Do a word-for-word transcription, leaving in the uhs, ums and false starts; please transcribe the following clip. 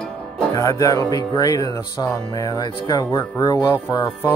God, that'll be great in a song, man. It's gonna work real well for our folks.